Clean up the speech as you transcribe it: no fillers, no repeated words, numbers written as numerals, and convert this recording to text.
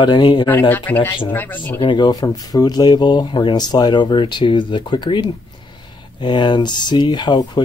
Any internet connection. We're going to go from food label, we're going to slide over to the QuickRead and see how quick.